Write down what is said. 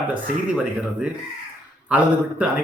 அந்த செய்தி வருகிறது. அழுதுவிட்டு.